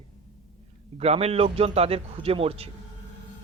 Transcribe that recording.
গ্রামের লোকজন তাদের খুঁজে মরছে।